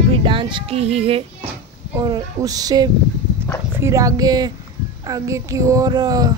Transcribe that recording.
भी डांस की ही है। और उससे फिर आगे आगे की ओर।